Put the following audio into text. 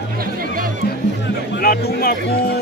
Latu Makur.